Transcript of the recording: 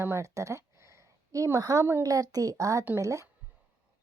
ಮಾಡ್ತಾರೆ. ಈ ಮಹಾಮಂಗಳಾರತಿ ಆದಮೇಲೆ.